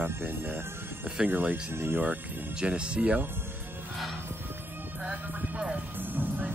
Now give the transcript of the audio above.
Up in the Finger Lakes in New York, in Geneseo.